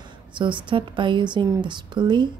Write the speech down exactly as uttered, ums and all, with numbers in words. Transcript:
So start by using the spoolie.